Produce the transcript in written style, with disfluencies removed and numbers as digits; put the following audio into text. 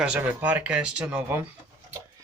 Pokażemy parkę jeszcze nową.